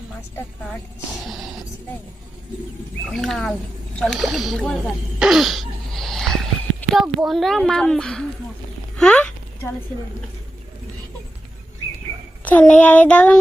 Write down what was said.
মাছটা কাটছি, বুঝলে? না, জল থেকে ধোবো এবার। তো বন্ধুরা, মামা, হ্যাঁ। জলে ফেলে। চলে যাবে তখন।